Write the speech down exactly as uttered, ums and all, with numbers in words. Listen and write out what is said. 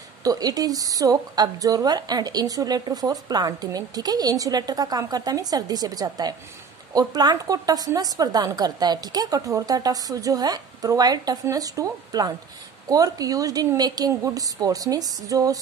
तो it is shock absorber and insulator for plant mean, ठीक है, ये इंसुलेटर का काम करता है, मीन सर्दी से बचाता है और प्लांट को टफनेस प्रदान करता है, ठीक है, कठोरता टफ जो है, provide toughness to plant. Cork used in making good sports means जो।